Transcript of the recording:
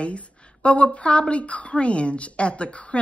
But would probably cringe at the